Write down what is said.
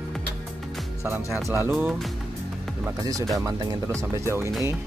Salam sehat selalu. Terima kasih sudah mantengin terus sampai sejauh ini.